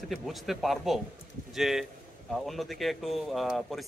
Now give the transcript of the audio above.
বুঝতে পারবো যে অন্যদিকে একটু।